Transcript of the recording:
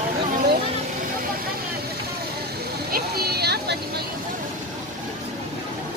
Di apa, di Malioboro.